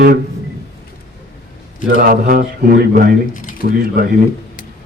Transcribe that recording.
যারা আধা সামরিক বাহিনী, পুলিশ বাহিনী।